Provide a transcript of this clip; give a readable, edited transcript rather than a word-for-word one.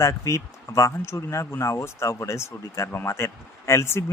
દાખવી વાહન ચોરીના ગુનાઓ સ્થળ વડે શોધી કાઢવા માટે એલસીબી.